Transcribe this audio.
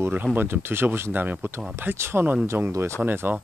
한번 좀 드셔보신다면 보통 한 8,000원 정도의 선에서.